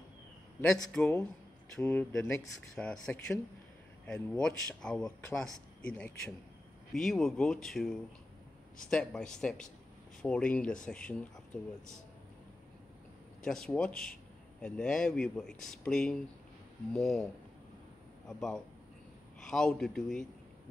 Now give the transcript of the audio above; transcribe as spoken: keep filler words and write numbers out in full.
Let's go to the next uh, section and watch our class in action. We will go to step by steps following the section afterwards. Just watch, and there we will explain more about how to do it.